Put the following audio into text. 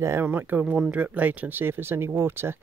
There, I might go and wander up later and see if there's any water.